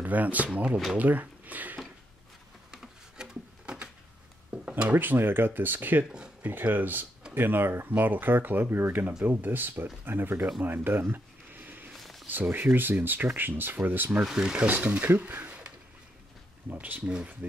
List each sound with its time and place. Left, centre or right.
0.0 s speech: right
2.7 s a sound: centre
4.9 s speech: right
10.6 s a sound: right
12.0 s a sound: centre
12.3 s speech: right
14.2 s rub: centre
14.7 s speech: right
16.6 s speech: right